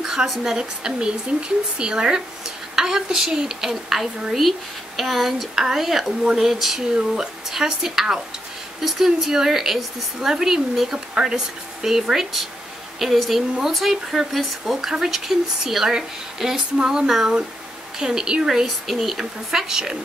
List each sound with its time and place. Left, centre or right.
0.0 s a sound: centre
0.4 s a woman's voice: centre
18.9 s a woman's voice: centre